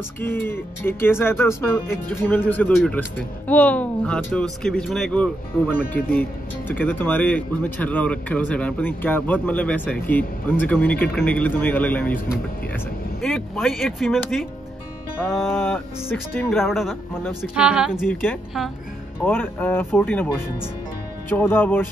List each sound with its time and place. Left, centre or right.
0.2 s speech: centre